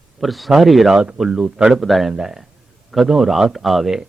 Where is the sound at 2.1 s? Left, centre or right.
Centre.